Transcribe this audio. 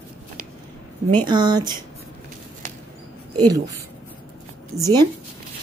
مئات، ألوف. زين.